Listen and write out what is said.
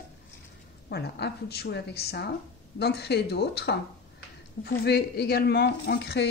Voilà, à vous de jouer avec ça, d'en créer d'autres. Vous pouvez également en créer.